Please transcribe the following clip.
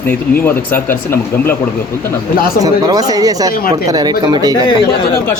ಸ್ನೇಹಿತರು, ನೀವು ಅದಕ್ಕೆ ಸಹಕರಿಸಿ ನಮಗೆ ಬೆಂಬಲ ಕೊಡಬೇಕು ಅಂತ ನಾನು ಸರ್, ಭರವಸೆ ಇದೆಯಾ ಸರ್, ಕೊಡ್ತಾರೆ ರೇಟ್ ಕಮಿಟಿ ಈಗ? ತುಂಬಾ ಜನ.